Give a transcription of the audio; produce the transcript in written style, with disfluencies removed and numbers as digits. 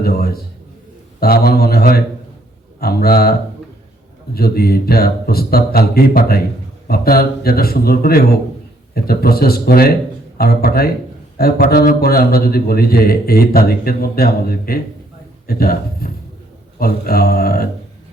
দেওয়া হয়েছে। তা আমার মনে হয় আমরা যদি এটা প্রস্তাব কালকেই পাঠাই, আপনার যেটা সুন্দর করে হোক একটা প্রসেস করে আমরা পাঠাই, পাঠানোর পরে আমরা যদি বলি যে এই তারিখের মধ্যে আমাদেরকে এটা।